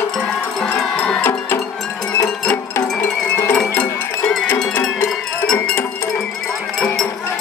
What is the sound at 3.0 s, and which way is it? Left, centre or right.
Music, left.